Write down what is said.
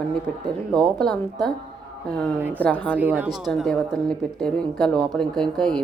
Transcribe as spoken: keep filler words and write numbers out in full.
అన్నీ పెట్టారు. లోపలంతా గ్రహాలు, అధిష్టాన దేవతల్ని పెట్టారు. ఇంకా లోపల ఇంకా ఇంకా.